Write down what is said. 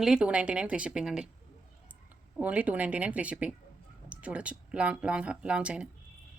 Only 299 free shipping అండి. Only 299 free shipping. చూడొచ్చు, long long long chain.